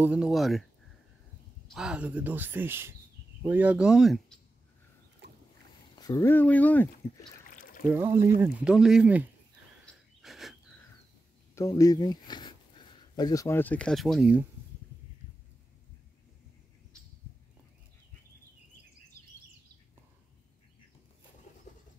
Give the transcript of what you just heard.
In the water. Wow, look at those fish. Where y'all going? For real, where you going? They're all leaving. Don't leave me. Don't leave me. I just wanted to catch one of you.